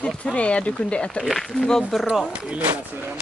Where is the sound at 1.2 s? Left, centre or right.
Centre.